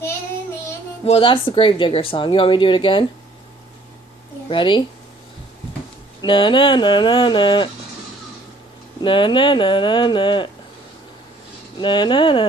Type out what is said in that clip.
Well, that's the Gravedigger song. You want me to do it again? Yeah. Ready? Na na na na na. Na na na na na. Na na na.